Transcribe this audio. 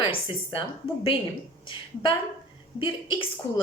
Sistem bu benim. Ben bir X kullanıcı.